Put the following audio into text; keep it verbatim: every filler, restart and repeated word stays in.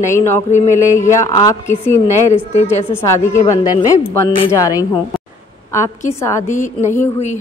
नई नौकरी मिले या आप किसी नए रिश्ते जैसे शादी के बंधन में बंधने जा रही हों। आपकी शादी नहीं हुई।